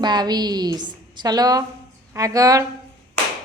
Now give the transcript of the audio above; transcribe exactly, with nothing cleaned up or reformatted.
બાવીસ. ચલો આગળ.